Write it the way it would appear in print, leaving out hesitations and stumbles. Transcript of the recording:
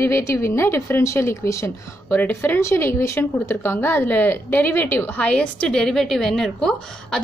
Derivative in differential equation. ஒரு differential equation கொடுத்துருக்காங்க, அதில் derivative, highest derivative என்ன இருக்கோ.